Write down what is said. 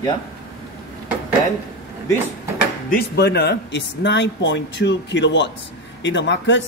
Yeah. Then this burner is 9.2 kilowatts. In the market,